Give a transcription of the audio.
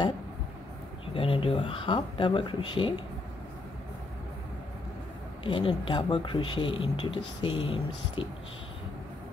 You're going to do a half double crochet and a double crochet into the same stitch.